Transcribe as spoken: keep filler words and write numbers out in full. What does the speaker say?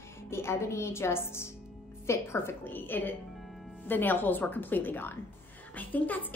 The ebony just fit perfectly. It, it the nail holes were completely gone. I think that's